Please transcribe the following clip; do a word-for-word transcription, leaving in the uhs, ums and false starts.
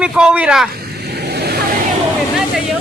มีโควิดอ่ะ ถ้าไม่มีโควิดน่าจะเยอะ